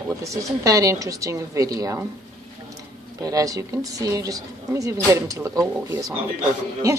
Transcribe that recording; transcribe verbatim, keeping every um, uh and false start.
Well, this isn't that interesting a video, but as you can see, I just, let me see if we can get him to look. Oh, oh, he doesn't want me to poke. Yeah,